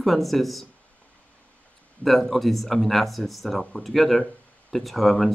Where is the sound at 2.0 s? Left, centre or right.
Centre.